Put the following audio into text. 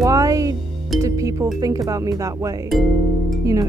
Why do people think about me that way? You know,